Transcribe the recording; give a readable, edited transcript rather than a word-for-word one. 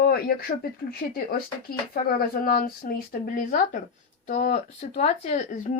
Якщо підключити ось такий ферорезонансний стабілізатор, то ситуація